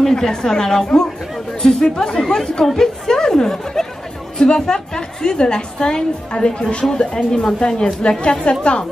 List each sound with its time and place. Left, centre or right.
0.1 s a woman's voice: centre